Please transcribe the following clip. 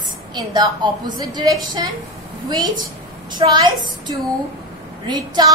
In the opposite direction, which tries to retard.